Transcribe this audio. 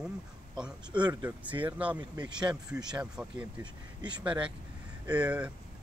Az ördögcérna, amit még sem fű, sem faként is ismerek.